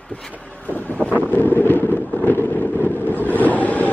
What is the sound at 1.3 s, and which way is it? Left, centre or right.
Wind noise, left.